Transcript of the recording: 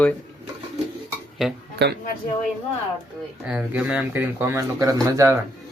હોય હે? મારે જેવો એ ન આવડતું હોય. ગમે એમ કરીને કોમેન્ટ કરે તો મજા આવે ને.